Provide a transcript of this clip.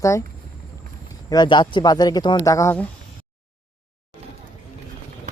তাই এবার যাচ্ছি বাজারে গিয়ে তোমার দেখা হবে।